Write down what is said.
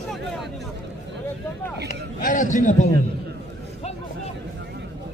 G'ayrat qilinglar polvonlar.